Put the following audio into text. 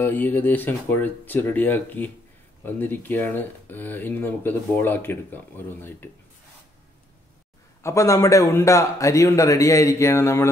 ഏകദേശം കുഴച്ച് റെഡിയാക്കി വന്നിരിക്കുകയാണ്. ഇനി നമുക്കത് ബോളാക്കിയെടുക്കാം ഓരോന്നായിട്ട്. അപ്പോൾ നമ്മുടെ അരിയുണ്ട റെഡിയായിരിക്കുകയാണ്. നമ്മൾ